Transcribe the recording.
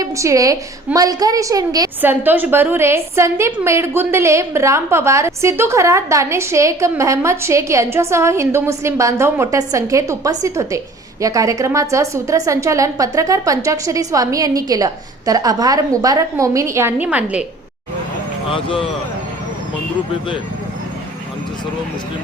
शिळे, मलकरी शेंडगे, संतोष बरुरे, संदीप मेडगुंदले, राम पवार, सिद्धू खरात, दानेश शेख, मेहमद शेख यांच्यासह हिंदू मुस्लिम बांधव मोठ्या संख्येत उपस्थित होते. या कार्यक्रमाचं सूत्रसंचालन पत्रकार पंचाक्षरी स्वामी यांनी केलं, तर आभार मुबारक मोमीन यांनी मानले. आज मंद्रुप येथे आमचे सर्व मुस्लिम.